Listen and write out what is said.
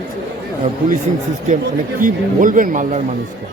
Policing system, মানে কি বলবেন মালদার মানুষকে?